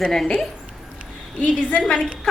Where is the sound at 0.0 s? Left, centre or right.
Centre.